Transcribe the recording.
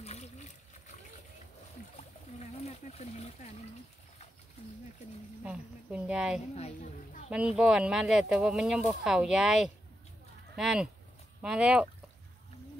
อ่ะคุณยาย มันบ่อนมาแล้ว แต่ว่ามันยังบ่เข้ายาย นั่น มาแล้ว